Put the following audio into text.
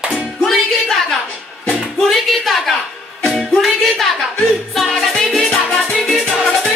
Culiquitaca, culiquitaca, culiquitaca, saracatiki, taca, tiki, saracatiki.